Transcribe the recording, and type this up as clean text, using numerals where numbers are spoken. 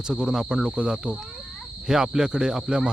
करून आपण लोक जातो. हे आपल्याकडे आपल्या.